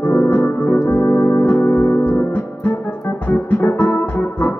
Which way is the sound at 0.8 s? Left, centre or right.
Left.